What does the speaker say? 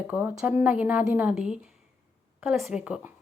ಚೆನ್ನಾಗಿ ನಾದಿ ನಾದಿ ಕಲಸಬೇಕು.